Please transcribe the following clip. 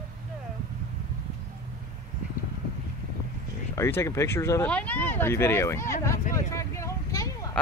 Are you taking pictures of it? I know. Or are you videoing? That's why I tried to get a hold of Kayla.